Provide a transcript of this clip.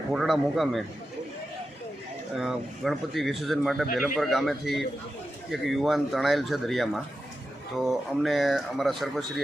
કોટડા મુકામે ગણપતિ વિસર્જન માટે બેલમપર ગામેથી એક યુવાન તણાયેલ છે દરિયામાં. તો અમને અમારા સરપંચશ્રી.